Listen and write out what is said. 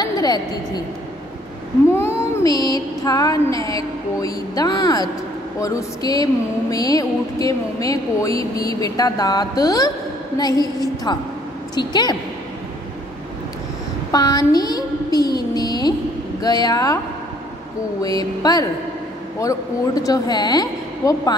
रहती थी। मुंह में था न कोई दांत, और उसके मुंह में, ऊँट के मुंह में कोई भी बेटा दांत नहीं था। ठीक है। पानी पीने गया कुएं पर, और ऊँट जो है वो।